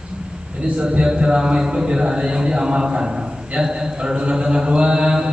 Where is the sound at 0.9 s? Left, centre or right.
Right.